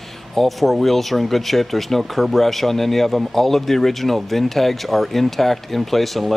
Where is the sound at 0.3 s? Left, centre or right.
Centre.